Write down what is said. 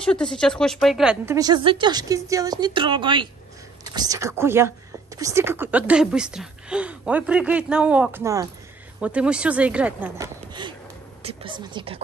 Что ты сейчас хочешь поиграть? Ну ты мне сейчас затяжки сделаешь, не трогай. Ты посмотри, какой я. Ты посмотри, какой. Отдай быстро. Ой, прыгает на окна. Вот ему все заиграть надо. Ты посмотри, какой.